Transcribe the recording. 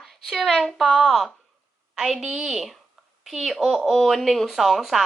ชื่อแมงปอ ID POO 123